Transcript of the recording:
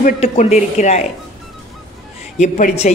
விட்டு கொண்டிருக்கிறாய். இப்படி.